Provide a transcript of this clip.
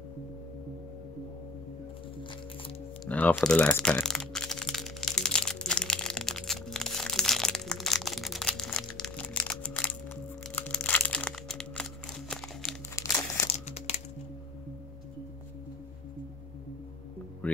Now for the last pack.